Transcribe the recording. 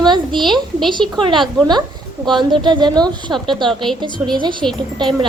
মাছ দিয়ে বেশিক্ষণ রাখবো না, গন্ধটা যেন সবটা তরকারিতে ছড়িয়ে যায় সেইটুকু টাইম।